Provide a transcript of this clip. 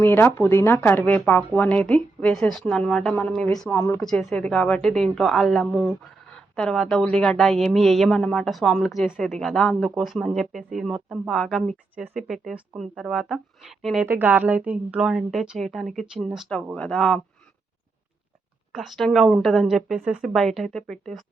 కొత్తిమీర, పుదీనా, కరివేపాకు అనేది వేసేస్తుంది అనమాట. మనం ఇవి స్వాములకు చేసేది కాబట్టి దీంట్లో అల్లము, తర్వాత ఉల్లిగడ్డ ఏమీ వేయమన్నమాట, స్వాములకు చేసేది కదా, అందుకోసం అని చెప్పేసి ఇది మొత్తం బాగా మిక్స్ చేసి పెట్టేసుకున్న తర్వాత నేనైతే గారెలు అయితే ఇంట్లో అంటే చేయటానికి చిన్న స్టవ్ కదా, కష్టంగా ఉంటుందని చెప్పేసి బయట అయితే పెట్టేస్తున్నాను.